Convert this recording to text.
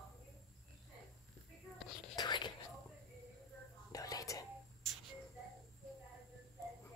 Do it again. No, later.